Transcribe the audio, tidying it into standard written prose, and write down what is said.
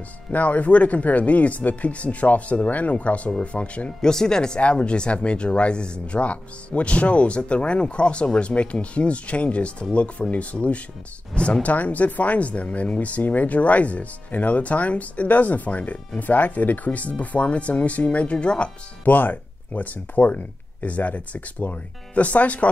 Now, if we were to compare these to the peaks and troughs of the random crossover function, you'll see that its averages have major rises and drops, which shows that the random crossover is making huge changes to look for new solutions. Sometimes it finds them and we see major rises, and other times it doesn't find it. In fact, it decreases performance and we see major drops. But what's important is that it's exploring. The slice